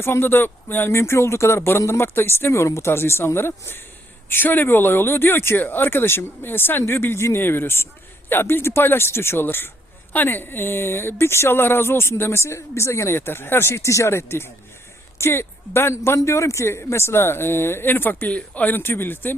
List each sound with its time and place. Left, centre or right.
0.0 s speech: left